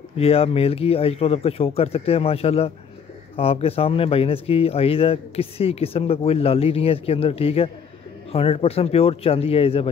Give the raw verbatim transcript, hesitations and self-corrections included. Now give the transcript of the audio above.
ये आप मेल की आइज क्लोजअप का शौक कर सकते हैं माशाल्लाह। आपके सामने भाई ने इसकी आइज़ है, किसी किस्म का कोई लाली नहीं है इसके अंदर, ठीक है। Hundred percent pure चांदी आइज़ है भाई।